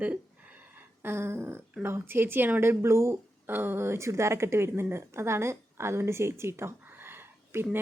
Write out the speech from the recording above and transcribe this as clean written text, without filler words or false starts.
ഉണ്ടോ ചേച്ചിയാണ് അവിടെ ബ്ലൂ ചുരിദാറൊക്കെ ഇട്ട് വരുന്നുണ്ട്. അതാണ് അതുകൊണ്ട് ചേച്ചി കേട്ടോ. പിന്നെ.